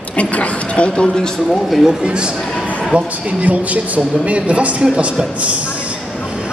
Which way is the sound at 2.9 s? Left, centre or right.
Right.